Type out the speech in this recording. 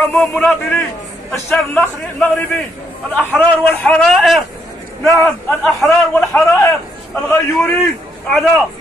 عموم مناضلي الشعب المغربي الأحرار والحرائر، نعم الأحرار والحرائر الغيورين على.